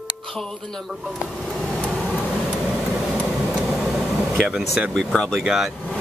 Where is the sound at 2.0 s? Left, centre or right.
Centre.